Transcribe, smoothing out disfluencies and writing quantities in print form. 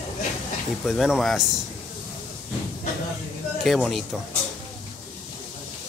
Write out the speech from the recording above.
Y pues ve nomás. Qué bonito.